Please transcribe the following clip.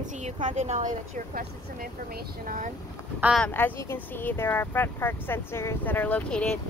Yukon Denali that you requested some information on. As you can see, there are front park sensors that are located.